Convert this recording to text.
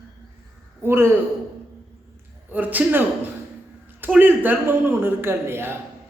ஒரு ஒரு சின்ன தொழில் தர்மம்னு ஒன்று இருக்கா இல்லையா?